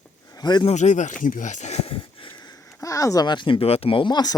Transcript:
Видно вже і верхній бювет. А за верхнім бюветом Алмаз.